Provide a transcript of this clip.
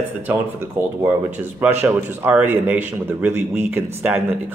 The tone for the Cold War, which is Russia, which was already a nation with a really weak and stagnant